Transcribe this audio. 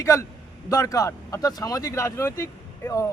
দরকার, অর্থাৎ সামাজিক রাজনৈতিক।